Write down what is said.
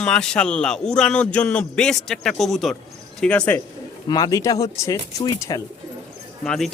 মাশাল্লাহ, উড়ানোর জন্য বেস্ট একটা কবুতর, ঠিক আছে। মাদিটা হচ্ছে চুইঠাল, মাদিটা।